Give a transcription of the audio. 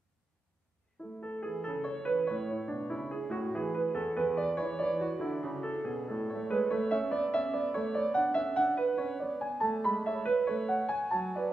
(no speech)